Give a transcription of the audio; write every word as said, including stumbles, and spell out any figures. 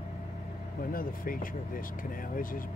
Well, another feature of this canal is, is